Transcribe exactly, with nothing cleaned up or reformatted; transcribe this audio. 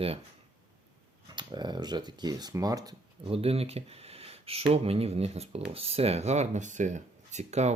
Е, вже такі смарт-годинники. Що мені в них не сподобалося? Все гарно, все цікаво.